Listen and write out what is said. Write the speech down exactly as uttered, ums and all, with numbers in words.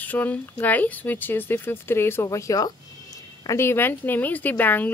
One guys, which is the fifth race over here, and the event name is the Bangalore.